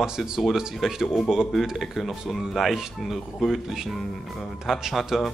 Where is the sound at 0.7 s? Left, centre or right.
Centre.